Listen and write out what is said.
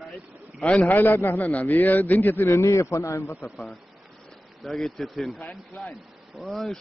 Ein Highlight nach dem anderen. Wir sind jetzt in der Nähe von einem Wasserfall. Da geht's jetzt hin. Keinen kleinen. Oh,